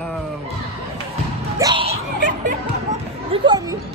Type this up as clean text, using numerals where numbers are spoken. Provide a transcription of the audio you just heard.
Record me.